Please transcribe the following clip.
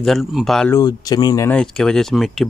इधर बालू ज़मीन है ना, इसके वजह से मिट्टी।